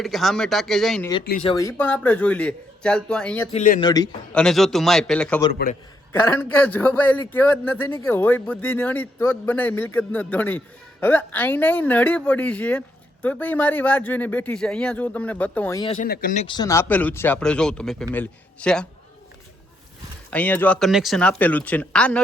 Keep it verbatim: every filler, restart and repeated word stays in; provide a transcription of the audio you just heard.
કે સામે ટાંકે જાય ને એટલી છે. હવે એ પણ આપણે જોઈ લઈએ. ચાલ, તું અહીંયાથી લે નડી અને જો તું માય પેલે ખબર પડે. કારણ કે જો ભાઈ, એલી કહેવત નથી ને કે હોય બુદ્ધિ નણી તો જ બનાય મિલકતનો ધણી. હવે આઈના નડી પડી છે તો પછી મારી વાત જોઈને બેઠી છે. અહીંયા જો તમને બતાવું, અહીંયા છે ને કનેક્શન આપેલું જ છે. આપણે જોઉં તમે ફેમિલી છે, અહીંયા જો આ કનેક્શન આપેલું જ છે ને આ.